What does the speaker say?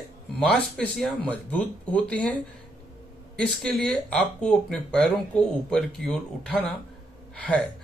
मांसपेशियां मजबूत होती हैं। इसके लिए आपको अपने पैरों को ऊपर की ओर उठाना है।